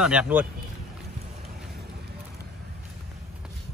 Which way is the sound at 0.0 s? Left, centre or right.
Centre.